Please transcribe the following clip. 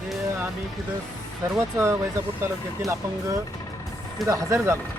ते आम्ही तिथं सर्वच वैजापूर तालुक्यातील अपंग तिथं हजर झालो.